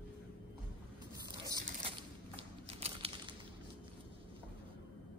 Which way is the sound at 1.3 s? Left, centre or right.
Centre.